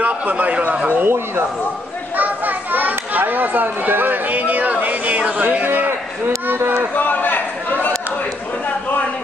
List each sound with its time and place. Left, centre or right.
0.0 s speech: right
1.0 s a man's voice: right
2.1 s children playing: right
5.5 s a man's voice: right
5.9 s a man's voice: right
7.0 s a sound: left